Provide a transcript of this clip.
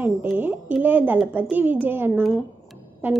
అంటే ఇళయ దళపతి విజయ్ అన్న.